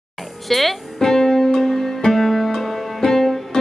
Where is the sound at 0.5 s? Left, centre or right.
Centre.